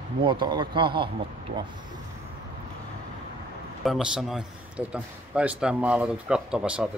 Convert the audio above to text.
Muoto alkaa hahmottua. Olemassa noin päistään maalatut kattovasat.